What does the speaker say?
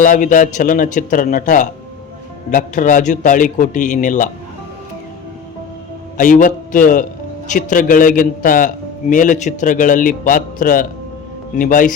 ಕಲಾವಿದ, ಚಲನಚಿತ್ರ ನಟ ಡಾಕ್ಟರ್ ರಾಜು ತಾಳಿಕೋಟಿ ಇನ್ನಿಲ್ಲ. 50 ಚಿತ್ರಗಳಿಗಿಂತ ಮೇಲೆ ಚಿತ್ರಗಳಲ್ಲಿ ಪಾತ್ರ ನಿಭಾಯಿಸಿ.